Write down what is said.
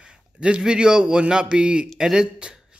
This video will not be edited.